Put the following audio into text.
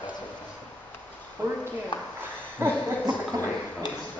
That sort of thing. Work, yeah. It's a great concept.